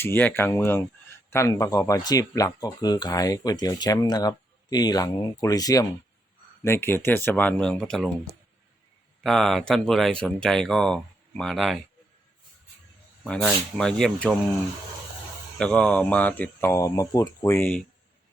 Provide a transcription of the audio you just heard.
สี่แยกกลางเมือง ท่านประกอบอาชีพหลักก็คือขายก๋วยเตี๋ยวแชมป์นะครับ ที่หลังโคลิเซียม ในเขตเทศบาลเมืองพัทลุง ถ้าท่านผู้ใดสนใจก็มาได้ มาเยี่ยมชม แล้วก็มาติดต่อมาพูดคุย